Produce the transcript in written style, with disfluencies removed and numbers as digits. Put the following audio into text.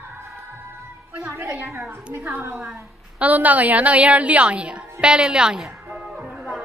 我想这个颜色了，你看看我看。那都那个颜色，那个颜色亮些，白的亮些。是吧？